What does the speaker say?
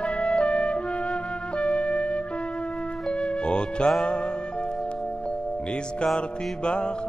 אותך נזכרתי בך.